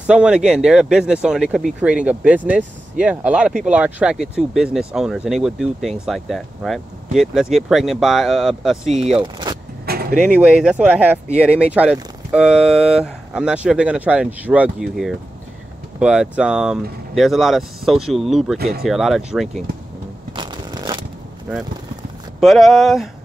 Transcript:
Someone, again, they're a business owner. They could be creating a business. Yeah, a lot of people are attracted to business owners, and they would do things like that, right? Let's get pregnant by a CEO. But anyways, that's what I have. Yeah, they may try to, I'm not sure if they're going to try and drug you here. But there's a lot of social lubricants here, a lot of drinking. Right? But